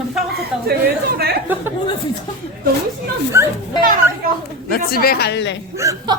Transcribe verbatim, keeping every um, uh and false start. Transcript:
사고 쳤다고. 쟤 왜 저래? 오늘 진짜 너무 신났는데? 나 집에 갈래.